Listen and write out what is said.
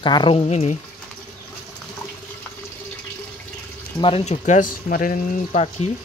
Karung ini. Kemarin juga, kemarin pagi.